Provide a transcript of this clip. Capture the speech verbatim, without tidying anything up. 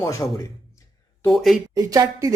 মহাসাগরে। তো এই এই চারটি।